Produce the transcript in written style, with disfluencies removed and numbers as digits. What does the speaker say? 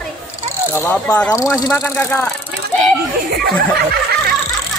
Gak apa-apa, kamu ngasih makan kakak.